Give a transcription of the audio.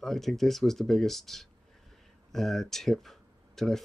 I think this was the biggest tip that I